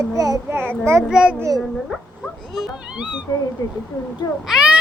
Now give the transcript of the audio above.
না না না না। শুনছো?